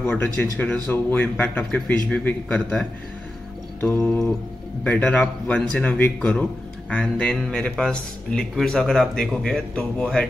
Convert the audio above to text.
Water change कर रहे हो, सो वो इम्पैक्ट आपके फिश भी करता है। तो बेटर आप once in a week करो। एंड then मेरे पास लिक्विड्स अगर आप देखोगे तो वो है।